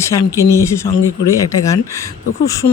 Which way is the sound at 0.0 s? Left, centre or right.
Centre.